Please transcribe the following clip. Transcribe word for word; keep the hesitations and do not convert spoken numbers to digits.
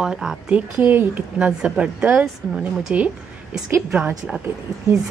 और आप देखिए ये कितना ज़बरदस्त उन्होंने मुझे इसकी ब्रांच ला के दी, इतनी।